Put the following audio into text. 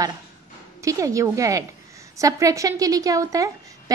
ठीक है, ये हो गया ऐड। सब्ट्रैक्शन के लिए क्या होता है?